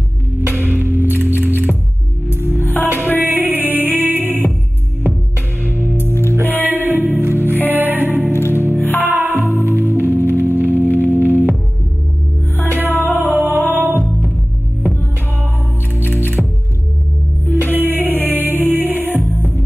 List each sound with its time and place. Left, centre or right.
0.5 s music: right
2.5 s music: left
2.8 s music: right
6.0 s music: left
6.5 s music: right
8.3 s music: left
8.7 s music: left
9.0 s music: right
12.6 s music: right
16.4 s music: centre
17.7 s music: right